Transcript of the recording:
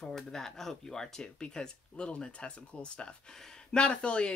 Forward to that. I hope you are too, because Little Knits has some cool stuff. Not affiliated.